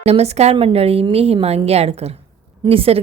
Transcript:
नमस्कार मंडळी, मी हिमांगी आडकर. निसर्ग.